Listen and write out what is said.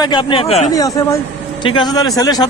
নাকি আপনি একা? ছেলে আছে ভাই। ঠিক আছে, তাহলে ছেলের সাথে।